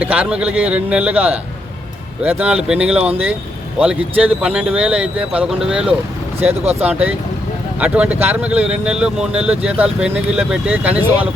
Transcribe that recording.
కార్మికులకి 2 నెలలుగా వేతనాలు పెండింగ్లో ఉంది. వాళ్ళకి ఇచ్చేది 12,000 అయితే 11,000 చేతికి వస్తూ ఉంటాయి. అటువంటి కార్మికులు 2 నెలలు 3 నెలలు జీతాలు పెండింగ్లో పెట్టి కనీసం వాళ్ళ